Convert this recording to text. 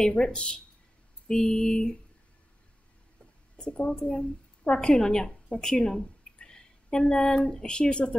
Favorites, the, what's it called again? Rakunan, yeah, Rakunan. And then here's the